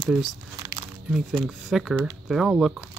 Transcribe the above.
There's anything thicker. They all look